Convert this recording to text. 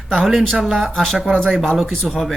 তাহলে ইনশাল্লাহ আশা করা যায় ভালো কিছু হবে।